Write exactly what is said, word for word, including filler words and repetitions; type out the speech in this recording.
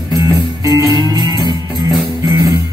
(no speech)